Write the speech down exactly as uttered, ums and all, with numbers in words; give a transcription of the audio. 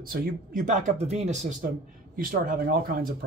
So you, you back up the venous system, you start having all kinds of problems.